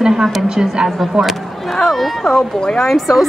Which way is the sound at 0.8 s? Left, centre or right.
Right.